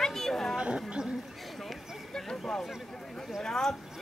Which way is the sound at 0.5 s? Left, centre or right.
Right.